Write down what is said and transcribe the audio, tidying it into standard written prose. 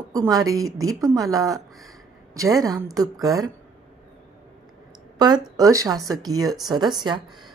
कुमारी दीपमाला जयराम तुपकर, पद अशासकीय सदस्या.